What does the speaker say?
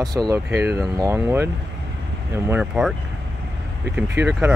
Also located in Longwood in Winter Park. We computer cut